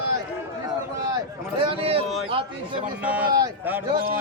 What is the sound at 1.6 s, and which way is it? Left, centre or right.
Speech, right.